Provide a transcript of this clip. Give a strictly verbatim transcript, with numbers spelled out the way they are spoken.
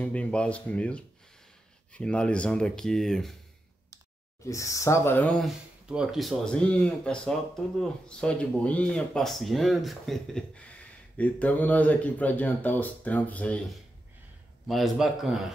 Bem básico mesmo. Finalizando aqui esse sabadão. Tô aqui sozinho, pessoal tudo só de boinha, passeando. E estamos nós aqui para adiantar os trampos aí. Mas bacana.